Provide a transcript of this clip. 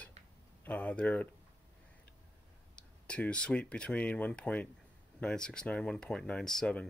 There to sweep between 1.969, 1.97.